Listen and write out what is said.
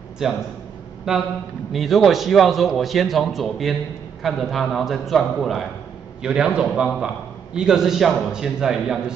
这样子。那你如果希望说我先从左边看着它，然后再转过来，有两种方法，一个是像我现在一样，就是。